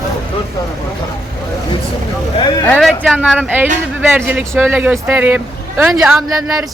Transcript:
Evet canlarım, Eylül bibercilik şöyle göstereyim. Önce amblemleri.